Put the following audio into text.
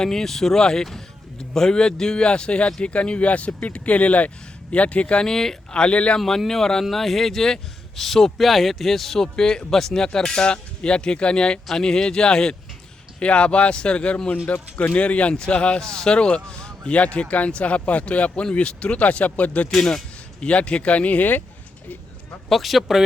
ठिकाणी सुरू आहे. भव्य दिव्य असं ह्या ठिकाणी व्यासपीठ केलेलं आहे. या ठिकाणी आलेल्या मान्यवरांना हे जे सोपे आहेत, हे सोपे बसण्याकरता या ठिकाणी आहे. आणि हे जे आहेत हे आबा सरगर मंडप कनेर यांचा हा सर्व या ठिकाणचा हा पाहतोय आपण विस्तृत अशा पद्धतीनं या ठिकाणी हे पक्षप्रवेश.